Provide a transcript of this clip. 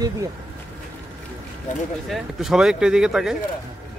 একটু সবাই একটু এদিকে তাকে।